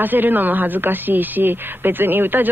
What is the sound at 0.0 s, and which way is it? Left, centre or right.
Speech, right.